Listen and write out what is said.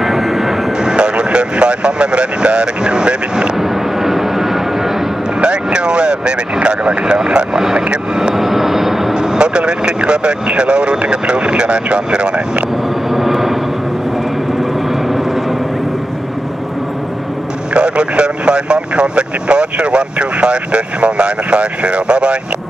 Cargolux 751, when ready, direct to Webit. Direct to Webit, Cargolux 751, thank you. Hotel Whiskey, Quebec, hello, routing approved, QNH 1018. Cargolux 751, contact departure 125.950, bye bye.